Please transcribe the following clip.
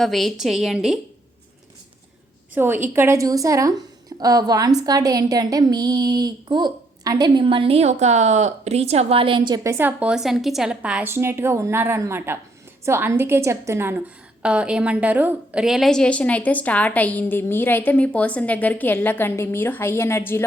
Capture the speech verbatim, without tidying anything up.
Wait చేయండి. So ఇక్కడ చూసారా, వాండ్స్ కార్డ్ ఏంటంటే మీకు అంటే మిమ్మల్ని ఒక రీచ్ అవ్వాలి అని చెప్పేసి ఆ పర్సన్కి చాలా ప్యాషనేట్గా ఉన్నారనమాట. సో అందుకే చెప్తున్నాను, ఏమంటారు, రియలైజేషన్ అయితే స్టార్ట్ అయ్యింది. మీరైతే మీ పర్సన్ దగ్గరికి వెళ్ళకండి, మీరు హై ఎనర్జీలో.